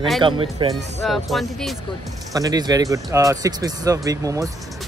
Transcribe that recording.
You can come with friends also. Quantity is good. Quantity is very good. 6 pieces of big momos.